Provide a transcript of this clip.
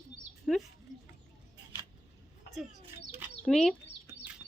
मी.